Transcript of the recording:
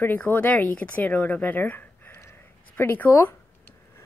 Pretty cool. There, you can see it a little better. It's pretty cool.